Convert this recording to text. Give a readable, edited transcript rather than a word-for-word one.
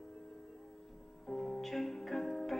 Drink up.